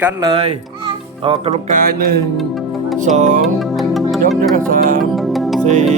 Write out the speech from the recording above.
กันเลย ออกกำลังกายหนึ่ง สอง ยกยกสามสี่